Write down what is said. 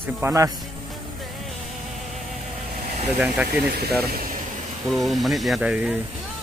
Musim panas. Kita jalan kaki ini sekitar 10 menit ya dari.